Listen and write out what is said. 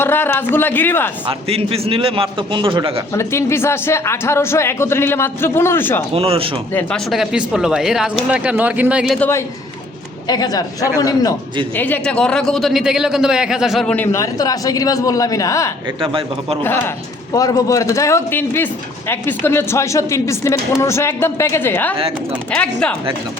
রাসগোল্লা গিরিবাজ। আর 3 পিস নিলে মাত্র 1500 টাকা। মানে 3 পিস আসে 1800, একত্রে নিলে মাত্র 1500। 1500। দেন 500 টাকা পিস পড়লো ভাই। এই রাসগোল্লা একটা নর কিনবা গেলে তো ভাই 1000 সর্বনিম্ন। জি। এই যে একটা গররা কবুতর নিতে গেলেও কিন্তু ভাই 1000 সর্বনিম্ন। আর তো রাজশাহী গিরিবাজ বললামই না, হ্যাঁ? এটা ভাই পর্ব। হ্যাঁ, পর্ব পরে তো যাই হোক, 3 পিস এক পিস করে নিলে 600, 3 পিস নেবেন 1500, একদম প্যাকেজে। হ্যাঁ। একদম। একদম। একদম।